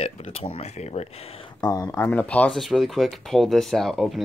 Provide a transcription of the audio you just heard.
But it's one of my favorite. I'm going to pause this really quick, pull this out, open